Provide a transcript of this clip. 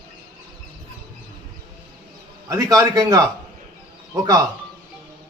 అధికారికంగా ఒక